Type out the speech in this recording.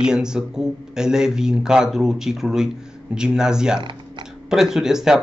Cu elevii în cadrul ciclului gimnazial. Prețul este